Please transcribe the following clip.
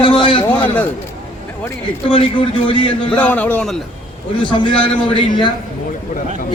8 മണിക്കൂർ ജോലി എന്നുള്ള ഒരു സംവിധാനം അവിടെ ഇല്ല.